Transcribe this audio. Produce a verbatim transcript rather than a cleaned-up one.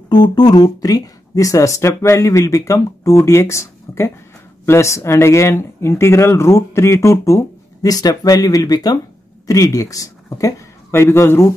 two to root three, this uh, step value will become two dx, okay, plus, and again integral root three to two, this step value will become three dx, okay. Why? Because root